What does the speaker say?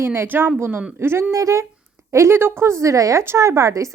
Yine Jumbo'nun ürünleri 59 liraya çay bardağı.